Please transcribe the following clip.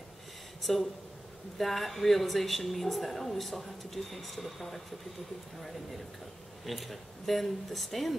So that realization means that, oh, we still have to do things to the product for people who've been writing native code. Okay. Then the standard.